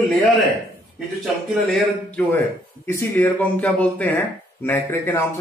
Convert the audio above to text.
Layer है, ये जो चमकीला लेयर जो है, इसी लेयर को हम क्या बोलते हैं, नेक्रे के नाम से।